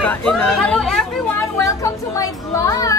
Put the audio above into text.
Hello everyone! Welcome to my vlog!